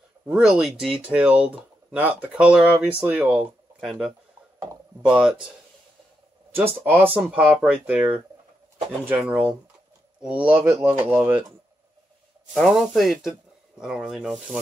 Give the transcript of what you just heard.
Really detailed. Not the color, obviously, well, kinda. But just awesome pop right there in general. Love it, love it, love it. I don't know if they did, I don't really know too much.